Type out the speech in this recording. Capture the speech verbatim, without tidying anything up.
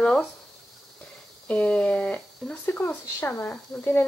Dos. Eh, no sé cómo se llama, no tiene.